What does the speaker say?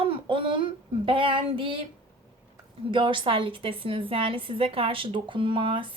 Onun beğendiği görselliktesiniz. Yani size karşı dokunma,